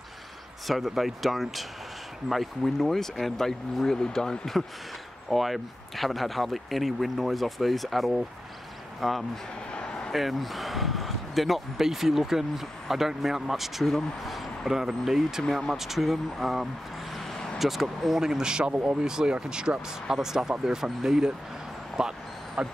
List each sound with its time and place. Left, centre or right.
0.7 s speech: centre
5.3 s speech: centre
9.8 s a sound: centre
10.1 s speech: centre
17.1 s vehicle: centre
17.6 s speech: centre
18.7 s speech: right
19.0 s speech: centre